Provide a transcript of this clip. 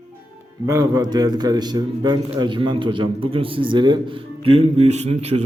Merhaba değerli kardeşlerim, ben Ercüment Hocam. Bugün sizlere düğün büyüsünün çözümü.